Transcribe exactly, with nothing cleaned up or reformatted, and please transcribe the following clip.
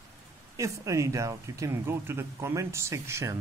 If any doubt, you can go to the comment section.